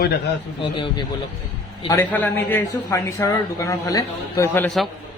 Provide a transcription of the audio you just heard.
মই দেখা আছো। অ'কে, ব'লক। আৰু এইফালে আমি এতিয়া আহিছোঁ ফাৰ্নিচাৰৰ দোকানৰ ফালে। তো এইফালে চাওক।